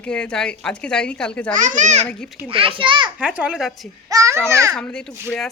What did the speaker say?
আজকে যাইনি, কালকে যাবে, সেজন্য মানে গিফট কিনতে গেছে। হ্যাঁ চলো যাচ্ছি। তো আমরা সামনে দিয়ে একটু ঘুরে।